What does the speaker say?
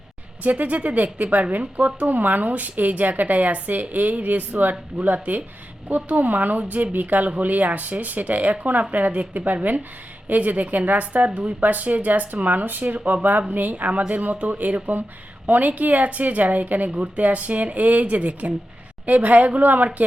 যেতে যেতে দেখতে পারবেন কত মানুষ এই জায়গাটায় আছে। এই রিসোর্টগুলাতে কত মানুষ যে বিকাল হলেই আসে সেটা এখন আপনারা দেখতে পারবেন। এই যে দেখেন, রাস্তার দুই পাশে জাস্ট মানুষের অভাব নেই। আমাদের মতো এরকম অনেকেই আছে যারা এখানে ঘুরতে আসেন। এই যে দেখেন, এই ভাইয়াগুলো আমার।